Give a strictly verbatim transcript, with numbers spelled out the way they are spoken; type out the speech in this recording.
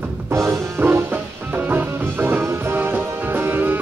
(no speech)